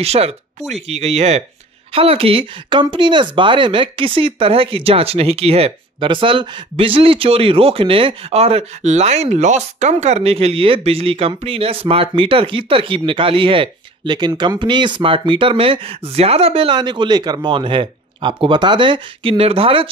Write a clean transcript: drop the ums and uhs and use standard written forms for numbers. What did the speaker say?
शर्त पूरी की गई है। हालांकि कंपनी ने इस बारे में किसी तरह की जांच नहीं की है। दरअसल बिजली चोरी रोकने और लाइन लॉस कम करने के लिए बिजली कंपनी ने स्मार्ट मीटर की तरकीब निकाली है, लेकिन company smart meter में ज्यादा बिल आने को लेकर मौन है। आपको बता दें कि निर्धारित